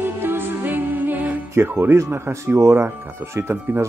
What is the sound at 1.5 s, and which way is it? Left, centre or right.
Speech, right.